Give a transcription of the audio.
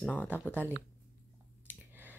နီၤ တၢ်ဖိတၢ်လံၤ.